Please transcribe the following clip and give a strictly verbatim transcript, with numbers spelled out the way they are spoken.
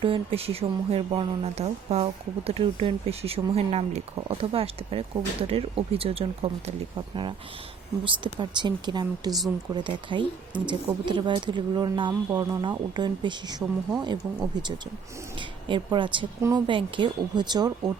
উড্ডয়ন পেশিসমূহের বর্ণনা দাও বা কবুতরের উড্ডয়ন পেশিসমূহের নাম লিখো, অথবা আসতে পারে কবুতরের অভিযোজন ক্ষমতা লিখো। আপনারা বুঝতে পারছেন কিনা আমি একটু জুম করে দেখাই যে কবুতরের বায়ুথলিগুলোর নাম, বর্ণনা, উড্ডয়ন পেশিসমূহ এবং অভিযোজন। এরপর আছে কোনো ব্যাংকে উভচর ও